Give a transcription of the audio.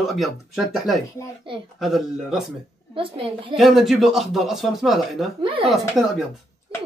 أبيض مشان التحلاية. إيه. هذا الرسمة. رسمة. كان بدنا نجيب له أخضر أصفر بس ما لقينا، خلص حطينا أبيض.